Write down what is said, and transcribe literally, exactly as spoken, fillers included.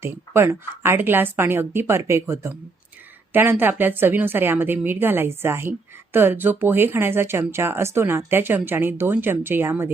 पण आठ ग्लास पाणी अगदी परफेक्ट होतं. त्यानंतर आपल्या चवीनुसार यामध्ये मीठ घालायचं आहे. तर जो पोहे खाण्याचा चमचा असतो ना, त्या चमच्याने दोन चमचे यामध्ये.